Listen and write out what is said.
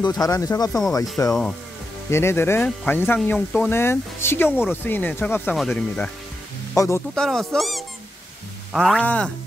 자라는 철갑상어가 있어요. 얘네들은 관상용 또는 식용으로 쓰이는 철갑상어들입니다. 너 또 따라왔어? 아.